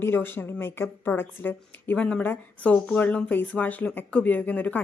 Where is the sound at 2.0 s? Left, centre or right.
Centre.